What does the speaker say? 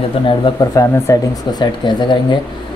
तो network performance settings को set कैसे करेंगे।